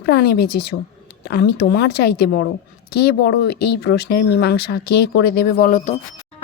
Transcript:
প্রাণে বেঁচেছ, আমি তোমার চাইতে বড়। কে বড় এই প্রশ্নের মীমাংসা কে করে দেবে বলো তো?